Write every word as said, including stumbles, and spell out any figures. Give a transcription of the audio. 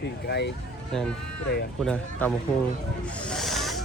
ปิ้งไก่ นั่น ผู้ใดอ่ะ คุณนะตำบักหุ่ง